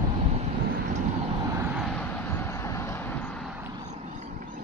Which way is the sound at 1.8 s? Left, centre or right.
Centre.